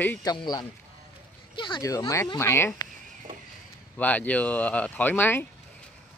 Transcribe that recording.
Khí trong lành, vừa mát mẻ và vừa thoải mái.